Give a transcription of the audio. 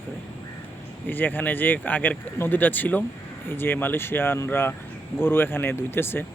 এই যে এখানে যে আগের নদীটা ছিল, এই যে মালয়েশিয়ানরা গরু এখানে ধুইতেছে।